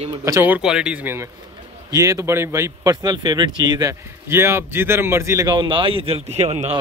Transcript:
अच्छा, और क्वालिटीज़ भी इनमें। ये तो बड़ी भाई पर्सनल फेवरेट चीज़ है, ये आप जिधर मर्जी लगाओ ना ये जलती है और ना।